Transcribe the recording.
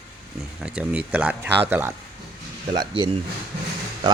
นี่เราจะมีตลาดเช้าตลาดเย็น